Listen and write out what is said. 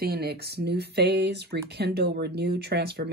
Phoenix, new phase, rekindle, renew, transformation.